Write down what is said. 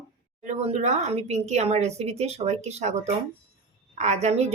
Hello বন্ধুরা, আমি পিঙ্কি, আমার রেসিপিতে সবাইকে স্বাগতম। আজ আমি